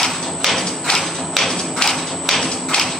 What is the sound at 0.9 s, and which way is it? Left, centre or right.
Music, centre.